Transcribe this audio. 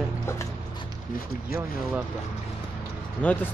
Нихуя у него лапа. Но это.